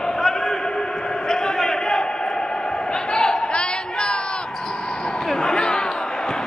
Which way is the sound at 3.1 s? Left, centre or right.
Left.